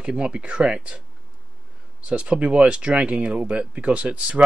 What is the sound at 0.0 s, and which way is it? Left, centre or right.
Speech, centre.